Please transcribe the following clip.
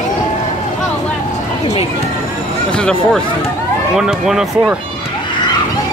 This is the fourth. One of four.